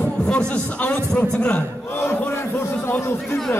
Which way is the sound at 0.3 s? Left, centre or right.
Centre.